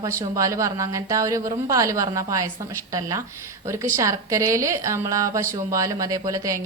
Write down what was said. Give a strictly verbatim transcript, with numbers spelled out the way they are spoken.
പശുവും പാല് പറഞ്ഞ അങ്ങനത്തെ ആ ഒരു വെറും പാല് പറഞ്ഞ പായസം ഇഷ്ടമല്ല. അവർക്ക് ശർക്കരയിൽ നമ്മൾ ആ പശുവും പാലും അതേപോലെ തേങ്ങ.